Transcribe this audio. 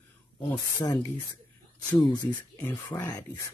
on Sundays, Tuesdays, and Fridays.